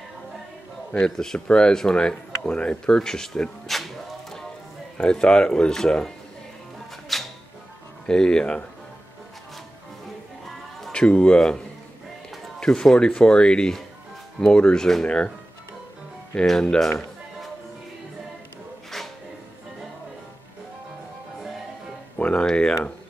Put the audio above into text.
I got the surprise when I purchased it. I thought it was a two 4480 motors in there, and when I